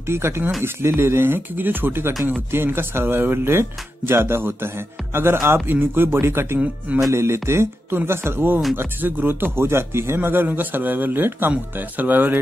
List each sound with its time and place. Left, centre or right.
0.0 s speech: right